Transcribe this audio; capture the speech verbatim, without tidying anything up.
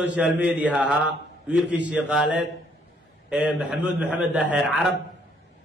Social media ahaa wiilkii shiiqaaleed ee Maxamuud Maxamed Daahir Carab.